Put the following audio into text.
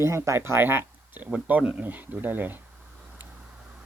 แห้งตายพายฮะบนต้นนี่ดูได้เลย